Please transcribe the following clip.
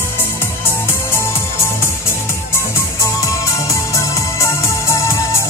(no speech)